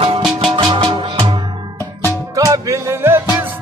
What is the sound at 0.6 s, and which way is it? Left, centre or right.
Music, right.